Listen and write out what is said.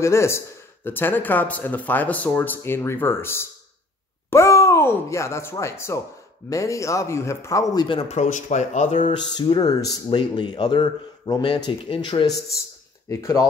At this, the Ten of Cups and the Five of Swords in reverse. Boom! Yeah, that's right. So many of you have probably been approached by other suitors lately, other romantic interests. It could